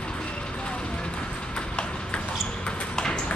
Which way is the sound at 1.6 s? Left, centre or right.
Left.